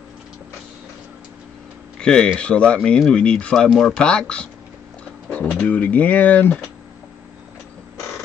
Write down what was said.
Okay, so that means we need 5 more packs. So we'll do it again.